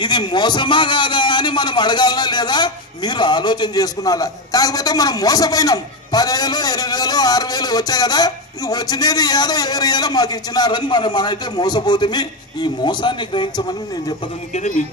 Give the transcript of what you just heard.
ఇది మోసమా కాదా అని మనం అడగాలనా లేదా మీరు ఆలోచన చేసుకున్నారా? కాకపోతే మనం మోసపోయినాం. 10,000 8,000 6,000 వచ్చాయి కదా, ఇంక వచ్చినది ఏదో ఎవరు ఏదో మాకు ఇచ్చినారని మనమైతే మోసపోతుంది. ఈ మోసాన్ని గ్రహించమని నేను చెప్పడానికనే మీకు.